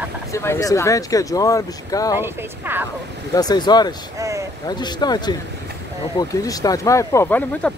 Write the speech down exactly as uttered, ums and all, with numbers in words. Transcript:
Aí vocês vêm de quê? De ônibus, de carro? A gente vem de carro. E dá seis horas? É. É distante, hein? É um pouquinho distante. Mas, pô, vale muito a